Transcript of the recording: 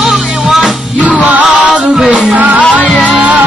Holy One. You are the great I am.